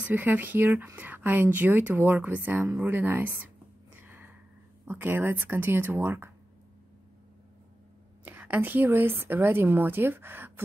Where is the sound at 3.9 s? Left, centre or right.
Right.